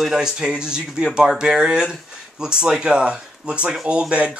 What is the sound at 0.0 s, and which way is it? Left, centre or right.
Speech, centre.